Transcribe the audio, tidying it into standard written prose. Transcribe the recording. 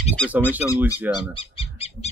Especialmente na Louisiana.